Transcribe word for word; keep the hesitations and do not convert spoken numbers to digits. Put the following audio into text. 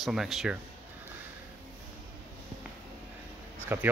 Next year. It's got the